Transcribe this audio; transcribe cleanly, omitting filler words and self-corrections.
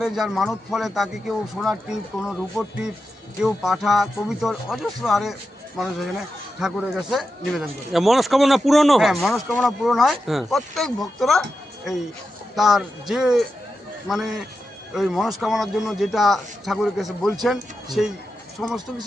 যার মানত ফলে তাকে কেউ সোনার টিপ, কোনো রূপোর টিপ, কেউ পাঠা, কবিতর, অজস্র হারে মানুষ এখানে ঠাকুরের কাছে নিবেদন করে। মনস্কামনা পূরণও হ্যাঁ, মনস্কামনা পূরণ হয়। প্রত্যেক ভক্তরা এই তার যে মানে ওই মনস্কামনার জন্য যেটা ঠাকুরের কাছে বলছেন সেই সমস্ত কিছু।